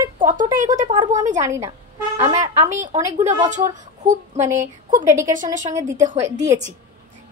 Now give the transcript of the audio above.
কতটা এগোতে পারবো আমি জানি না। আমি অনেকগুলো বছর খুব মানে খুব ডেডিকেশনের সঙ্গে দিয়েছি।